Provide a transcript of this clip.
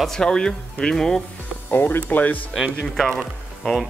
That's how you remove or replace engine cover on